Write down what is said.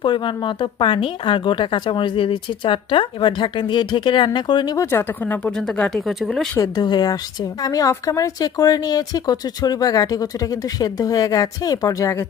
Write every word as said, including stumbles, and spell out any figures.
পরিমাণ মতো পানি আর গোটা কাঁচামরিচ দিয়ে দিচ্ছি চারটা। এবার ঢাকনা দিয়ে ঢেকে রান্না করে নিব যতক্ষণ না পর্যন্ত গাটি কচুগুলো সেদ্ধ হয়ে আসছে। আমি অফ ক্যামেরায় চেক করে নিয়েছি কচুর ছড়ি বা গাটি কচুটা কিন্তু সেদ্ধ হয়ে গেছে। এ পর্যায়ে আগে।